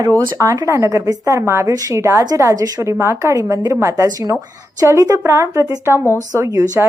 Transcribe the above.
રોજ આંટડા નગર વિસ્તારમાં આવેલ શ્રી રાજરાજેશ્વરી મહાકાળી મંદિર માતાજીનો ચલિત પ્રાણ પ્રતિષ્ઠા મહોત્સવ યોજાયો.